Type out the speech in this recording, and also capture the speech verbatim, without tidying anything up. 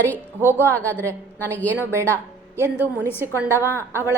ಸರಿ ಹೋಗು ಹಾಗಾದ್ರೆ, ನನಗೇನೂ ಬೇಡ ಎಂದು ಮುನಿಸಿಕೊಂಡವ ಅವಳ.